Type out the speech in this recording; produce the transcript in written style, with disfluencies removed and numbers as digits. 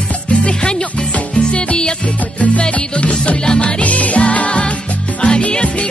Es que este año hace 15 días que fue transferido. Yo soy la María, María es mi.